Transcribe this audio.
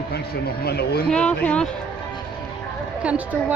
Du kannst ja noch mal eine Runde drehen. Ja. Kannst du.